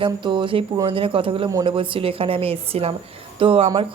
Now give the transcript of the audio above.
তো সেই পুরোনো দিনের কথাগুলো মনে পড়ছিলো, এখানে আমি এসেছিলাম। তো আমার।